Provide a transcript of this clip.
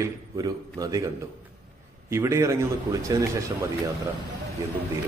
ഒരു നദി കണ്ടു. ഇവിടെ ഇറങ്ങിയൊന്ന് കുളിച്ചതിന് ശേഷം മതി യാത്ര എന്നും തീരുമാനിച്ചു.